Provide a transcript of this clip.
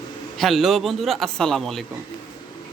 Hello বন্ধুরা, আসসালামু আলাইকুম।